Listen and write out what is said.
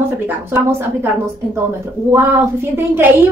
Vamos a aplicarnos en todo nuestro... ¡Wow! Se siente increíble.